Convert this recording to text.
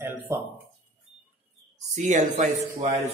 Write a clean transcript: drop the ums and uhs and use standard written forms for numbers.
Alpha, C alpha square.